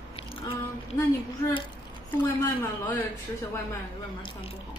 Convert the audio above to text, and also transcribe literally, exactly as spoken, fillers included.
嗯，那你不是送外卖吗？老也吃些外卖，外面饭不好。